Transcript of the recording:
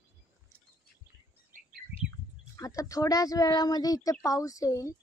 आता थोड्याच वेळामध्ये इथे पाऊस येईल.